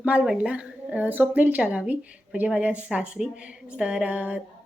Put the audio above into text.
मालवणला, स्वप्नीलच्या गावी, म्हणजे माझ्या सासरी. तर.